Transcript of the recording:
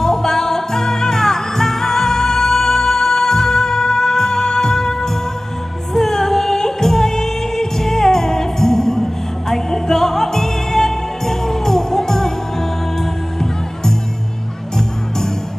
Bao tàn lá rừng cây che phủ, anh có biết đâu mà.